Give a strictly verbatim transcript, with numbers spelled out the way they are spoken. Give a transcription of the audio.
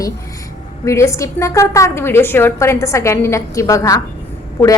Video skip न करता अगदी व्हिडिओ शेवटपर्यंत सगळ्यांनी नक्की बघा. पुढे.